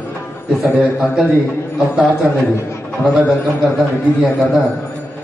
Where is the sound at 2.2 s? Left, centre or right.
Centre.